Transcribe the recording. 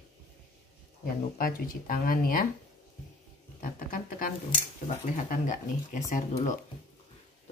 Jangan lupa cuci tangan ya. Kita tekan-tekan tuh. Coba kelihatan nggak nih? Geser dulu.